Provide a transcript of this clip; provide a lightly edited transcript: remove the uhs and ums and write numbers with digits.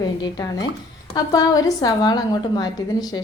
വേണ്ടിയിട്ടാണ്. അപ്പോൾ ആ ഒരു സവാള അങ്ങോട്ട് മാറ്റിയതിന് ശേഷം.